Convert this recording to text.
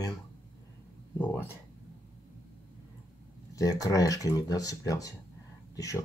Ну вот. Это я краешками, да, цеплялся. Вот еще.